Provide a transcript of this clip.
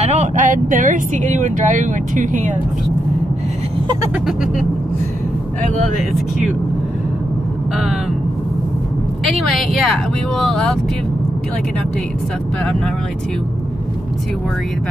I'd never see anyone driving with two hands. I love it. It's cute. Anyway, yeah, I'll give like an update and stuff, but I'm not really too worried about.